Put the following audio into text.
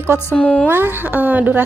Record semua durasi.